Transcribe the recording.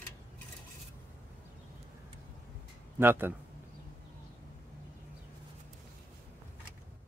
Nothing.